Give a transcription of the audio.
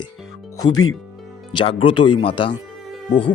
খুবই জাগ্রত এই মাতা। বহু।